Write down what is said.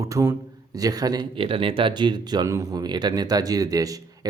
উঠুন, যেখানে এটা নেতাজির জন্মভূমি, এটা নেতাজির দেশ।